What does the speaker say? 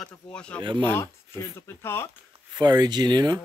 Yeah, man. Change up the thought. Foraging, you know.